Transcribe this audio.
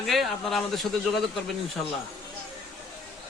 আপনারা আমাদের সাথে যোগাযোগ করবেন ইনশাল্লাহ।